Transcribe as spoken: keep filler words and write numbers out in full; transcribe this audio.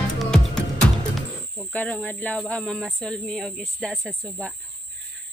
Ug karong adlaw ba mamasol mi og isda sa suba.